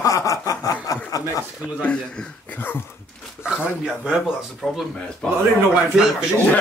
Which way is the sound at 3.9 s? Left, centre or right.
Centre.